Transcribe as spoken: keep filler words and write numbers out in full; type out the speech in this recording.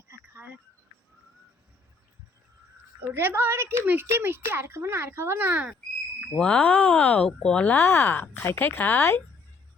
ওরে বাবা রে, কি মিষ্টি মিষ্টি, আর খাবো না, আর খাবো না। ওয়াও, কলা খাই খাই খাই।